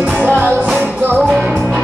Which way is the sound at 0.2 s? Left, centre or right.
Right.